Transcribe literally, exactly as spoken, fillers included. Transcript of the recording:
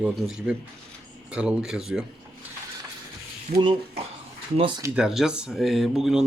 Gördüğünüz gibi karalık yazıyor. Bunu nasıl gidereceğiz? Ee, bugün